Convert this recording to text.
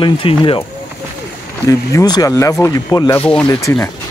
Thing here. You use your level, you put level on the thing.